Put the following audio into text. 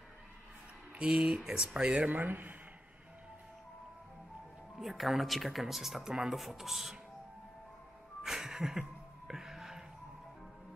Y Spider-Man. Y acá una chica que nos está tomando fotos.